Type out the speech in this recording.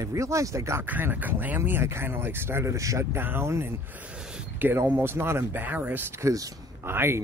I realized I got kind of clammy. I kind of like started to shut down and get almost not embarrassed because I